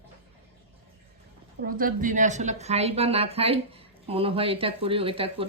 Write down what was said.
রোজার দিনে আসলে খাই বা না খাই, মনে হয় এটা করি ওইটা করি।